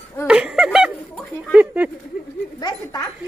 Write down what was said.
Bé thì táp.